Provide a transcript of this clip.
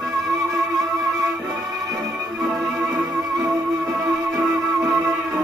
(no speech)